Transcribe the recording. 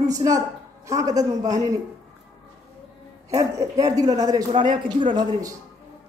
Guursanaada haanka dad mun baahnini. Reer Diglo la hadlaysh, walaalayaalka Diglo la hadlaysh.